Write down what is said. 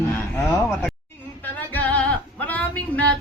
Oo, matagal. Talaga, maraming.